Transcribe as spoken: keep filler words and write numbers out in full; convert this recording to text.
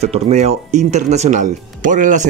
Torneo internacional. Por el ascenso.